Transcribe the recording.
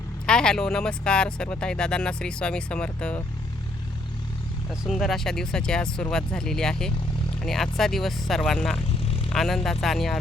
हाय, hello, नमस्कार सर्व ताई दादांना श्री स्वामी समर्थ. सुंदर अशा दिवसाची आज सुरुवात झालेली आहे आणि आजचा दिवस सर्वांना आनंदाचा आणि.